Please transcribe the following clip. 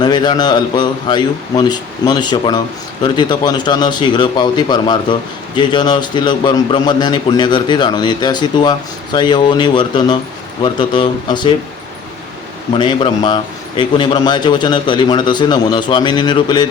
नवे जाण अल्प आयु मनुष्यपण. करती तप अनुष्ठान शीघ्र पावती परमार्थ. जे जन असतील ब्रह्मज्ञानी पुण्य करते जाणून त्यासी तुवा साह्य होऊनी वर्तत असे म्हणे ब्रह्मा. एकूण ब्रह्माचे वचन कली म्हणत असे नमुन. स्वामींनी निरूपिले.